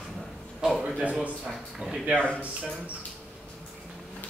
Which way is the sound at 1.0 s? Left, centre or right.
Right.